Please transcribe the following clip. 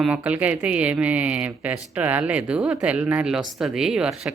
మొక్కలకైతే ఏమీ పెస్ట్ రాలేదు. తెల్లనల్లి వస్తుంది.